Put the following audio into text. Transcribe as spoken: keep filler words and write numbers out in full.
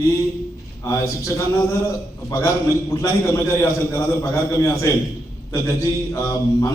की अ, शिक्षकांना जर पगार, म्हणजे कुठलाही कर्मचारी असेल, त्याला जर पगार कमी असेल तर त्याची अ,